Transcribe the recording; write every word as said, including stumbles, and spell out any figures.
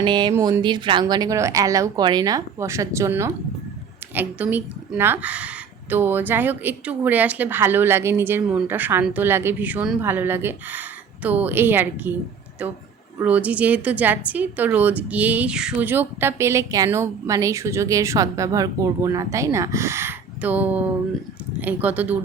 মানে মন্দির প্রাঙ্গণে কোনো অ্যালাউ করে না বসার জন্য, একদমই না। তো যাই হোক, একটু ঘুরে আসলে ভালো লাগে, নিজের মনটা শান্ত লাগে, ভীষণ ভালো লাগে। তো এই আর কি। তো রোজই যেহেতু যাচ্ছি, তো রোজ গিয়ে এই সুযোগটা পেলে কেন মানে এই সুযোগের সদ্ব্যবহার করব না, তাই না? তো এই কত দূর।